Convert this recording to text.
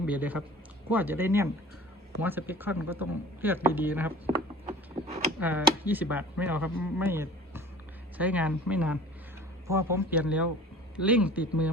เบสเลยครับขั้วจะได้แน่น หัวสเปคคอนก็ต้องเลือกดีๆนะครับ20 บาทไม่เอาครับ ไม่ ใช้งานไม่นาน พอผมเปลี่ยนแล้วเร่งติดมือ